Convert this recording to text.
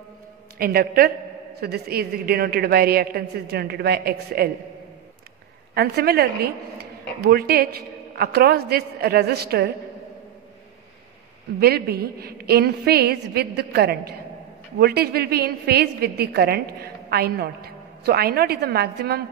inductor. So this is denoted by reactance is denoted by XL. And similarly, voltage across this resistor will be in phase with the current. Voltage will be in phase with the current I naught. So I naught is the maximum